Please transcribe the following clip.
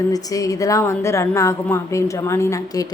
இருந்துச்சு. இதெல்லாம் வந்து ரன் ஆகுமா அப்படின்ற மாதிரி நான் கேட்டேன்.